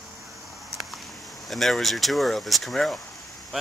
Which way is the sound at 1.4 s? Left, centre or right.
Centre.